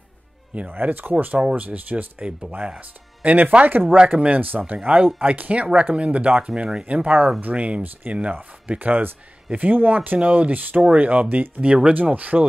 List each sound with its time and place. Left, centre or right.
0.7 s speech: right
1.5 s speech: right
4.8 s speech: right
8.7 s speech: right
10.1 s speech: right
10.5 s speech: right
10.8 s speech: right
11.2 s speech: right
11.6 s speech: right